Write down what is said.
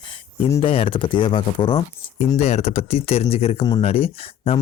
இந்த இடத்த பற்றி தான் பார்க்க போகிறோம். இந்த இடத்த பற்றி தெரிஞ்சுக்கிறதுக்கு முன்னாடி நம்ம